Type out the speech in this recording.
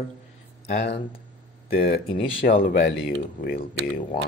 and the initial value will be